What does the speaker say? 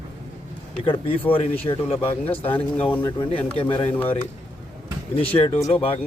ఇక్కడ P4 ఇనిషియేటివ్లో భాగంగా స్థానికంగా ఉన్నటువంటి ఎన్కే మెరైన్ వారి ఇనిషియేటివ్లో భాగంగా.